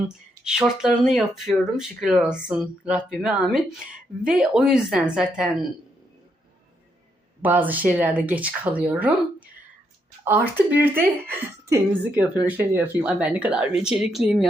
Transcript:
Shortlarını yapıyorum. Şükürler olsun Rabbime, amin. Ve o yüzden zaten bazı şeylerde geç kalıyorum. Artı bir de temizlik yapıyorum. Şöyle yapayım. Ay ben ne kadar becerikliyim ya.